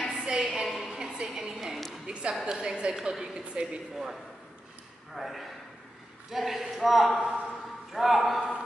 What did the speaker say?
Can't say anything except the things I told you you could say before. All right. Drop. Drop.